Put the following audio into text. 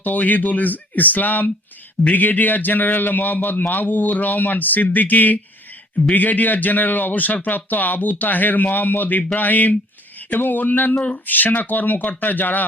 Tauhidul Islam, brigadier general Mohammad Mahbubur Rahman Siddiqui, brigadier general অবসরপ্রাপ্ত আবু তাহের মোহাম্মদ ইব্রাহিম এবং অন্যান্য সেনা কর্মকর্তা যারা।